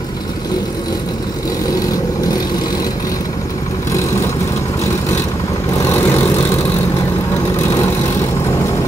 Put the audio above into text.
(no speech)